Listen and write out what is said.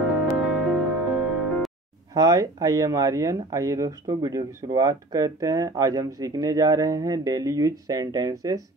Hi, I am Aryan. आइए दोस्तों, video की शुरुआत करते हैं। आज हम सीखने जा रहे हैं daily use sentences.